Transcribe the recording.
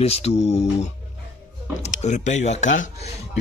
Place to repair your car.